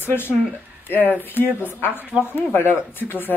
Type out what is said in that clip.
Zwischen 4 bis 8 Wochen, weil der Zyklus ja